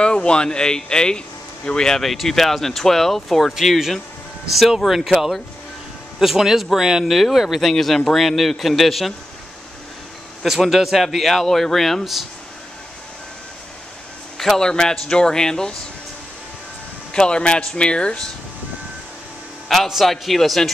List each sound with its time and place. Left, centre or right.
0.0 s a man's voice: centre
10.4 s speech: centre
14.4 s a man's voice: centre
17.1 s speech: centre
19.9 s speech: centre